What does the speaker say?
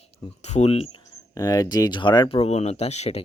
ফুল যে ঝরার প্রবণতা সেটা।